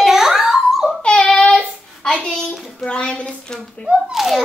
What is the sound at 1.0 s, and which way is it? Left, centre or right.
Child singing, left.